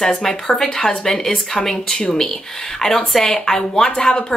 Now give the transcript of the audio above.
Says my perfect husband is coming to me. I don't say I want to have a perfect